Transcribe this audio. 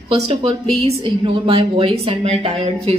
First of all, please ignore my voice and my tired face.